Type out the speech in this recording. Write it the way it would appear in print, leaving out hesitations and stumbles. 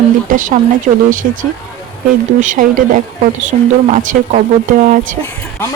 মন্দিরটার সামনে চলে এসেছি। এই দুই সাইডে দেখো কত সুন্দর মাছের কবর দেওয়া আছে।